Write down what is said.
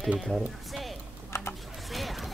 Claro. No sé, cuando sea.